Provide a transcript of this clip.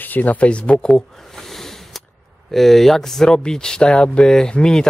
Na Facebooku. Jak zrobić tak jakby mini.